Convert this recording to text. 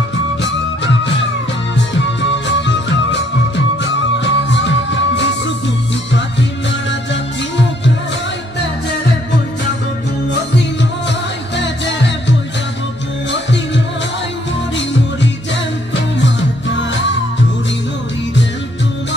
দিছো বুকু পাতি মাৰা যাঠি মুখৈ, তেজেৰে বৈ যাব বোৱতী নৈ, তেজেৰে বৈ যাব বোৱতী নৈ, মৰি মৰি যেন তোমাৰ ঠাই, মৰি মৰি যেন তোমাৰ।